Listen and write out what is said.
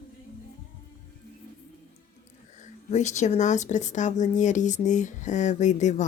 Вище в нас представлені різні види.